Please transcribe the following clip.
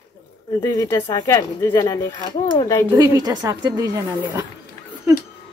दुई बिटा साग हामी दुईजनाले खाएको। दुई बिटा साग चाहिँ दुईजनाले हो।